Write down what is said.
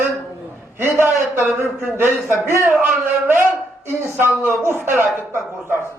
Hidayetleri mümkün değilse bir an evvel insanlığı bu felaketten kurtarsın.